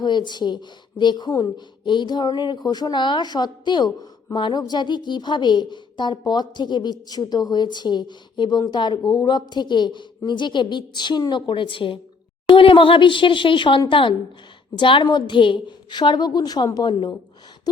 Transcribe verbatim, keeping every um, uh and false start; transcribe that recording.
হয়েছে। দেখুন, এই ধরনের ঘোষণা সত্ত্বেও মানবজাতি কিভাবে তার পথ থেকে বিচ্যুত হয়েছে এবং তার গৌরব থেকে নিজেকে বিচ্ছিন্ন করেছে। হলে মহাবিশ্বের সেই সন্তান যার মধ্যে সর্বগুণ সম্পন্ন।